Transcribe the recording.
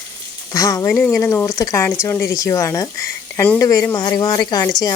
അപ്പോൾ അവനും ഇങ്ങനെ നൂർത്ത് കാണിച്ചുകൊണ്ടിരിക്കുവാണ്. രണ്ടുപേരും മാറി മാറി കാണിച്ച്.